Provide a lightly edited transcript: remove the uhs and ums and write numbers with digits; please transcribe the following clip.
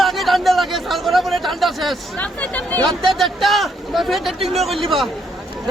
আগে ঠান্ডা লাগে, স্নান করার পরে ঠান্ডা শেষ। রাতে 1:30 আমার ফের টেস্টিং করলিবা।